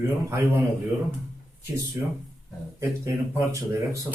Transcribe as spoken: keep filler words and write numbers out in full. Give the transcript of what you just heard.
Hayvan alıyorum, kesiyorum. Evet. Etlerini parçalayarak satıyorum.